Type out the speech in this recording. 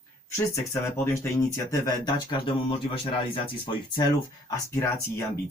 Wszyscy chcemy podjąć tę inicjatywę, dać każdemu możliwość realizacji swoich celów, aspiracji i ambicji.